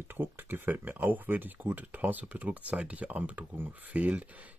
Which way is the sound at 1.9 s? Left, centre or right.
Right.